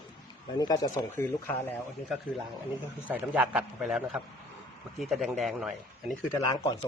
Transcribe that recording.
แล้วนี่ก็จะส่งคืนลูกค้าแล้ว อันนี้ก็คือล้าง อันนี้ก็คือใส่น้ำยากัดลงไปแล้วนะครับ เมื่อกี้จะแดงๆหน่อย อันนี้คือจะล้างก่อนส่ง